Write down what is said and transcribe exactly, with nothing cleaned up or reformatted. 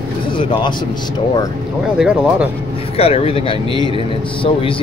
This is an awesome store. Oh yeah, they got a lot of, they've got everything I need, and it's so easy.